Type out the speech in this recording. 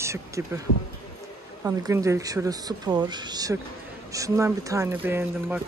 Şık gibi. Hani gündelik şöyle spor, şık. Şundan bir tane beğendim bak.